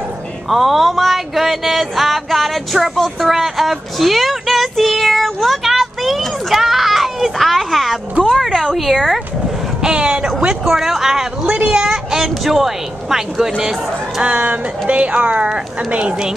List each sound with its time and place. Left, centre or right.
0.5 s a sound: centre
9.8 s speech: right
10.6 s speech: centre
11.5 s a sound: right
12.2 s speech: centre
14.2 s speech: right